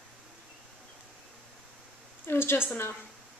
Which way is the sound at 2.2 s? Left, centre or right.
Left.